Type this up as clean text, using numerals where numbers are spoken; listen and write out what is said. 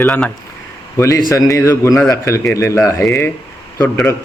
नाही. पोलिसांनी जो गुन्हा दाखल केलेला आहे तो ड्रग.